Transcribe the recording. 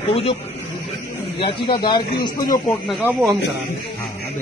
तो वो जो याचिका दायर की उस पर जो कोर्ट ने कहा वो हम करा रहे हैं।